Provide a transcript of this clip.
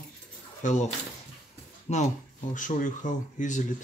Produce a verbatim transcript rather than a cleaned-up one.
Fell off. Now I'll show you how easily.